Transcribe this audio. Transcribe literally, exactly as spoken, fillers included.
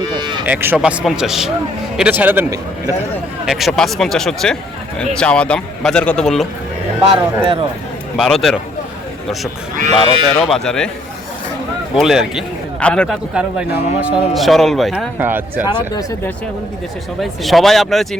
একশো পাঁচ পঞ্চাশ। এটা ছেড়ে দেন ভাই, এটা একশো পাঁচ পঞ্চাশ হচ্ছে চাওয়া দাম। বাজার কত বললো? বারো তেরো। বারো তেরো। দর্শক, বারো তেরো বাজারে বলে আর কি। আপনার কাকু কারো ভাই না, আমার সরল ভাই। সরল ভাই। হ্যাঁ, সারা আচ্ছা আচ্ছা। দেশে দেশে এবং বিদেশে সবাই চেনে। সবাই আপনারা চিনি।